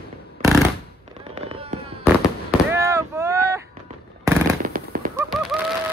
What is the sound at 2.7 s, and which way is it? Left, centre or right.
Boat, centre.